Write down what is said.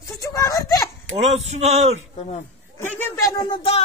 Suçun ağır de. Orhan suçun ağır. Tamam. Dedim ben onu da.